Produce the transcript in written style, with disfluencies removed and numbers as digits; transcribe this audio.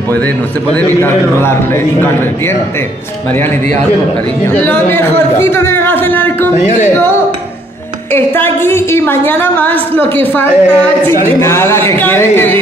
No se puede evitar no darle hincarle el diente. Mariani, di algo, cariño. Lo mejorcito que me va a cenar conmigo está aquí y mañana más lo que falta. Nada, que quiere que